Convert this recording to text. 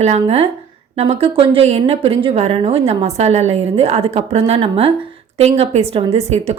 நமக்கு கொஞ்சம் எண்ணெய் பிரிஞ்சு வரணும் இந்த மசாலாவில் இருந்து. அதுக்கப்புறம் தான் நம்ம தேங்காய் பேஸ்ட்டை வந்து சேர்த்து.